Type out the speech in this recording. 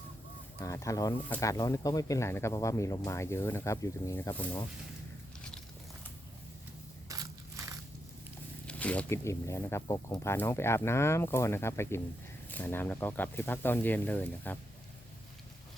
ถ้าร้อนอากาศร้อนนี่ก็ไม่เป็นไรนะครับ เพราะว่ามีลมมาเยอะนะครับ อยู่ตรงนี้นะครับผมเนาะ เดี๋ยวกินอิ่มแล้วนะครับก็คงพาน้องไปอาบน้ำก่อนนะครับ ไปกินน้ำแล้วก็กลับที่พักตอนเย็นเลยนะครับ